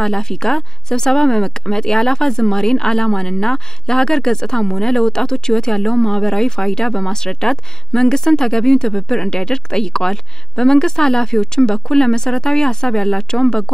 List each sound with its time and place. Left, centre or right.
0.0 s speech: left